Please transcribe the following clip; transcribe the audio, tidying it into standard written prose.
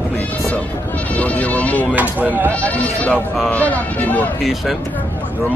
Play itself. You know, there were moments when we should have been more patient. There were